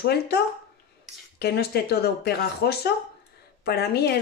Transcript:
Suelto, que no esté todo pegajoso. Para mí es